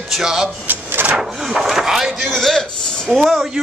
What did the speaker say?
Job. I do this. Whoa, you.